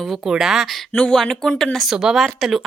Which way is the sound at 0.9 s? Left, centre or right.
Centre.